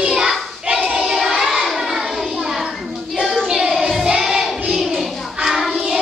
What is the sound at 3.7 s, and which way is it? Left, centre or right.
Child singing, centre.